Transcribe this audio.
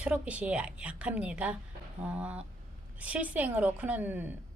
초록빛이 약합니다. 실생으로 크는